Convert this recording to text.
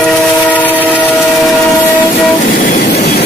(no speech)